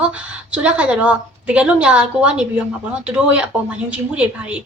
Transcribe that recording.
ဆိုတဲ့ခါကျတော့တကယ်လို့များကိုကနေပြီးတော့မှာပေါ့နော်သူတို့ရဲ့အပေါ်မှာယုံကြည်မှုတွေဘာတွေ